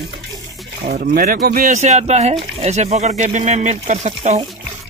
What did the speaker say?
और मेरे को भी ऐसे आता है, ऐसे पकड़ के भी मैं मिल्क कर सकता हूँ।